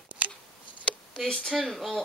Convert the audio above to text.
These 10 will